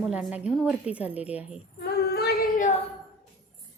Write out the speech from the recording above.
मुलांना घेऊन वरती चाललेली आहे.